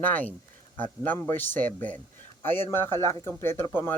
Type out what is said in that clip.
9 at number 7. Ayan mga kalaki, kompleto po mga